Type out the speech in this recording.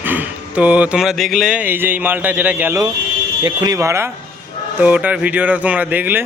তো তোমরা দেখলে এই যে এই মালটা যেটা গেল এক্ষুনি ভাড়া, তো ওটার ভিডিওটা তোমরা দেখলে।